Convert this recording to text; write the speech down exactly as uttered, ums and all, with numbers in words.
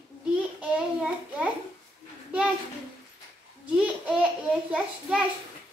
D A S S dash G A S S dash.